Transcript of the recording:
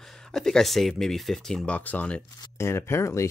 I think I saved maybe 15 bucks on it. And apparently